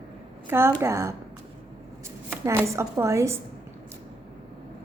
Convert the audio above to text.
เก้าดาบ Nine of Wands.